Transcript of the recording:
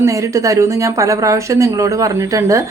നേരിട്ട് തരുമെന്ന് ഞാൻ പല പ്രാവശ്യം നിങ്ങളോട് പറഞ്ഞിട്ടുണ്ട്.